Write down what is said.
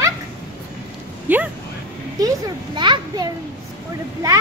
Yeah. These are blackberries or the black.